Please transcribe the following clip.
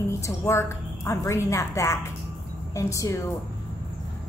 Need to work on bringing that back into